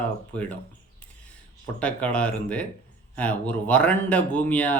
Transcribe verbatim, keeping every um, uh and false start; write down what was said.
போயிடும். பொட்டக்காடாக இருந்து ஒரு வறண்ட பூமியாக.